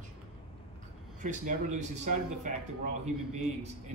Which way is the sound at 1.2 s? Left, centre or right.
Right.